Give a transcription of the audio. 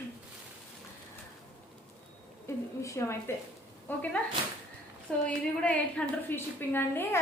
ఇది విషయం అయితే ఓకేనా. సో ఇవి కూడా 800 ఫ్రీ షిప్పింగ్ అండి.